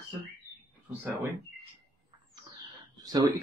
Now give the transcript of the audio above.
تساوي.